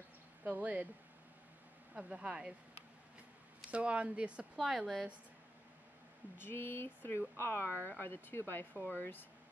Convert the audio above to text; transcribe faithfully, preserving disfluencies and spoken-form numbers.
The lid of the hive. So on the supply list, G through R are the two by fours.